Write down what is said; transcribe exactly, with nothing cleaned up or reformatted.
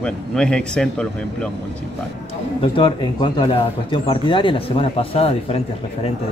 Bueno, no es exento a los empleados municipales. Doctor, en cuanto a la cuestión partidaria, la semana pasada diferentes referentes